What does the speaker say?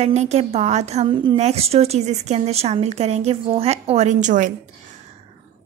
करने के बाद हम नेक्स्ट जो चीज़ इसके अंदर शामिल करेंगे वो है ऑरेंज ऑयल।